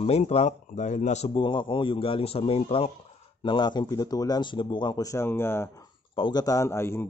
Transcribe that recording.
Main trunk, dahil nasubukan ko yung galing sa main trunk ng aking pinutulan, sinubukan ko siyang paugatan ay hindi.